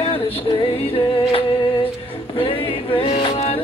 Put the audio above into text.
Kinda shady, baby.